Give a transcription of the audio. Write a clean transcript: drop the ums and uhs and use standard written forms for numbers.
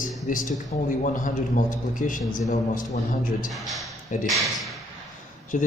This took only 100 multiplications and almost 100 additions. So